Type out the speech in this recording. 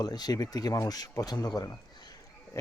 সেই ব্যক্তিকে মানুষ পছন্দ করে না।